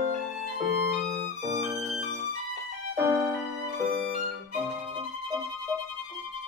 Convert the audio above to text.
(no speech)